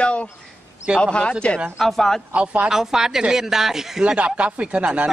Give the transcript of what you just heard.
ยวเกม เอาพาร์ท7 เอาฟาส เอาฟาส เอาฟาสยังเล่นได้ ระดับกราฟิกขนาดนั้น